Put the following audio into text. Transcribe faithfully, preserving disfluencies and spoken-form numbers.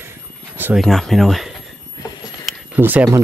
สวยงามพี่น้อง ลุงแซมเพิ่น